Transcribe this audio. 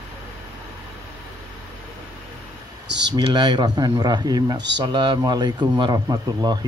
Bismillahirrahmanirrahim. Assalamualaikum warahmatullahi.